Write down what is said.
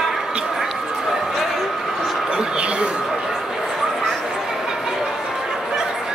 Oh, you.